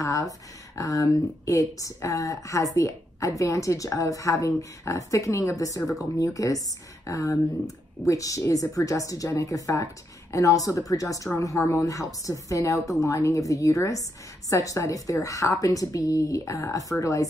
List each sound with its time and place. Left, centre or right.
0.0 s speech: left